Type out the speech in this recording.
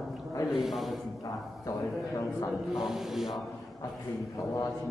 喺禮拜嘅時間就係向神懺悔啊、祈求啊。